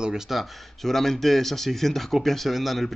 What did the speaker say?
Que está. Seguramente esas 600 copias se vendan el